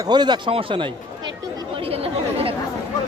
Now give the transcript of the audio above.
হরে যাক, সমস্যা নাই।